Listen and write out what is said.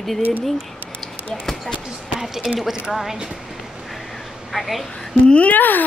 Do the ending? Yeah, so I have to end it with a grind. Alright, ready? No!